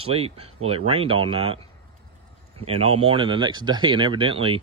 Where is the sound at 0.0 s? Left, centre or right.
Right.